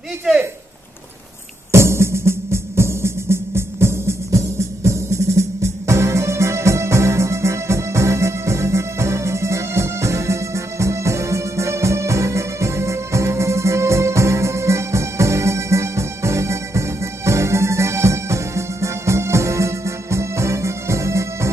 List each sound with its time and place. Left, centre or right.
1.7 s music: right